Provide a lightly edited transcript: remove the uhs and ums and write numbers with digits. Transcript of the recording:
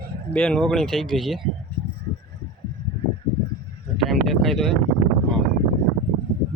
2:19 થઈ ગઈ છે. ટાઈમ દેખાય તો હે. હા.